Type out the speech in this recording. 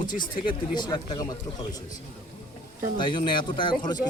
25 থেকে 30 লাখ টাকা মাত্র খরচ হয়েছে। তাই জন্য এত টাকা খরচ।